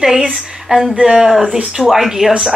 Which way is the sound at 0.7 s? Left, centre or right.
Right.